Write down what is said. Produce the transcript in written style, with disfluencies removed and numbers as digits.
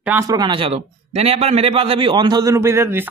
Transfer करना चाहता हूँ। Then यहाँ पर मेरे पास अभी 1000 रुपीज़ है।